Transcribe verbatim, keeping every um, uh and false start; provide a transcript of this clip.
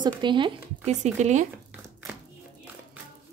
सकते हैं किसी के लिए।